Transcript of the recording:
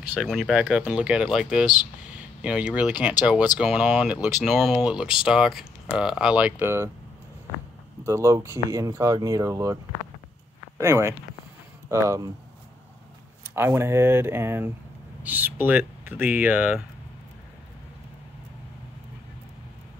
I said, when you back up and look at it like this, you know, you really can't tell what's going on. It looks normal. It looks stock. I like the low-key incognito look. But anyway, I went ahead and split the